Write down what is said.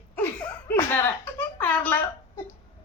जरा मारलं.